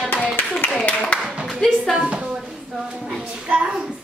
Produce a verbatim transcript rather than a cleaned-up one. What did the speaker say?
Super. Lista.